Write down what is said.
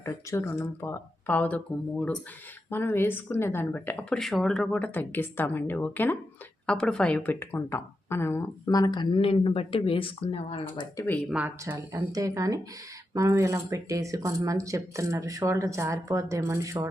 పెట్టచ్చు, 2 పావుదకు 3, మనం వేసుకునే దాన్ని బట్టి. అప్పుడు షోల్డర్ కూడా తగ్గిస్తామండి, ఓకేనా. అప్పుడు 5 పెట్టుకుంటాం మనం. మనకు అన్నింటిని బట్టి వేసుకునే వాళ్ళని బట్టి మార్చాలి, అంతేకాని మనం ఇలా పెట్టేసి కొంతమంది చెప్తున్నారు షోల్డర్ జారిపోద్దేమని షోల్డర్.